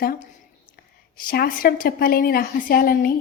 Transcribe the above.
శాస్త్రం చెప్పలేని రహస్యాలన్నీ.